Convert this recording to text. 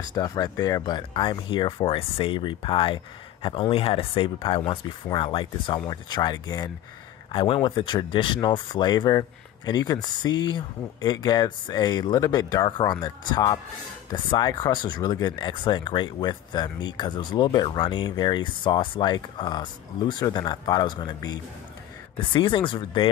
Stuff right there, but I'm here for a savory pie. I've only had a savory pie once before and I liked it, so I wanted to try it again. I went with the traditional flavor, and you can see it gets a little bit darker on the top. The side crust was really good and excellent and great with the meat because it was a little bit runny, very sauce-like, looser than I thought it was going to be. The seasonings there.